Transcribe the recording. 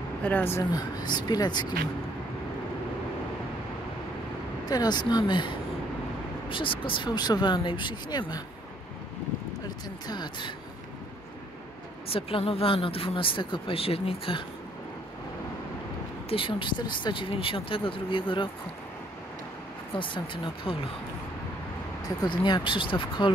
Razem z Pileckim. Teraz mamy wszystko sfałszowane, już ich nie ma. Ale ten teatr zaplanowano 12 października 1492 roku w Konstantynopolu. Tego dnia Krzysztof Kolumb.